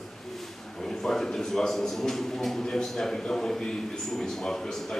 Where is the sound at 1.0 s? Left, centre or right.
Centre.